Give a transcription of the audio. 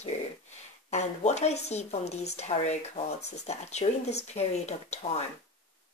Through. And what I see from these tarot cards is that during this period of time,